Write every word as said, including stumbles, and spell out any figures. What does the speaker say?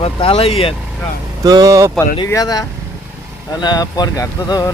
તાલઈ યાર, તો પલળી ગયા હતા અને ફોન કાઢતો તો.